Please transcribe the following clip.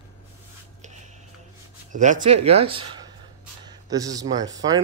That's it, guys. This is my final.